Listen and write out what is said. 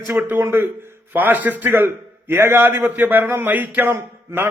വിട്ടുകൊണ്ട് ഫാഷിസ്റ്റുകൾ ഏകാധിപത്യ ഭരണം നയിക്കണം.